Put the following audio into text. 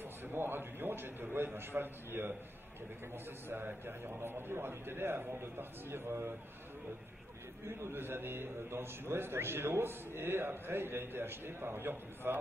Forcément, Haras du Lion, Gentle Wave, un cheval qui avait commencé sa carrière en Normandie, au Haras du Cannet, avant de partir une ou deux années dans le sud-ouest, à Gélos, et après il a été acheté par York Farm.